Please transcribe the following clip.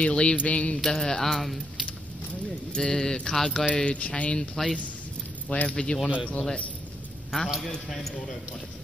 Leaving the cargo train place, wherever you want to call it. Huh? Cargo train auto place.